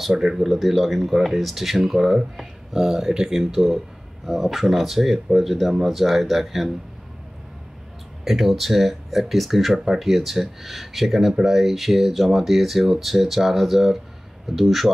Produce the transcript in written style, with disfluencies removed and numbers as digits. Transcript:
পাসওয়ার্ডগুলো দিয়ে log in করা, registration করার এটা কিন্তু অপশন আছে। এরপরে যদি আমরা যাই, দেখেন এটা হচ্ছে একটি স্ক্রিনশট পাঠিয়েছে, সেখানে প্রায় সে জমা দিয়েছে হচ্ছে 4200।